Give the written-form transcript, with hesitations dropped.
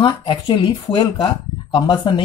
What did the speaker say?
Actually fuel का combustion नहीं।